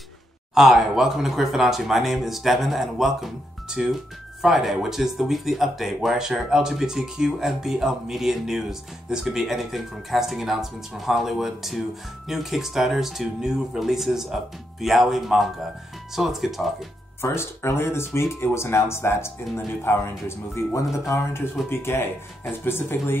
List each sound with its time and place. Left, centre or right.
0.6 s speech: centre
17.2 s speech: left